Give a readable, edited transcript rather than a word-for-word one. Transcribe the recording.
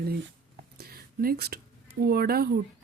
Next.